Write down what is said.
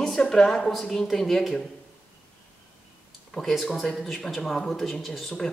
Para conseguir entender aquilo. Porque esse conceito dos Panchamahabhuta, gente, é super